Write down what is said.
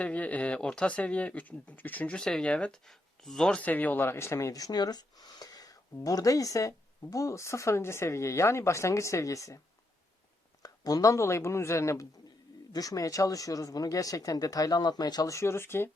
Seviye, orta seviye, üçüncü seviye, evet, zor seviye olarak işlemeyi düşünüyoruz. Burada ise bu sıfırıncı seviye, yani başlangıç seviyesi. Bundan dolayı bunun üzerine düşmeye çalışıyoruz. Bunu gerçekten detaylı anlatmaya çalışıyoruz ki.